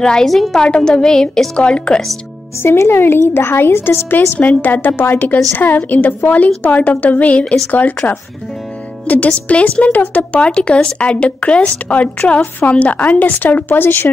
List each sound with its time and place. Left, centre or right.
0.0 s a woman's voice: centre
0.7 s a woman's voice: centre
2.6 s a woman's voice: left
4.4 s a woman's voice: left
9.0 s speech: left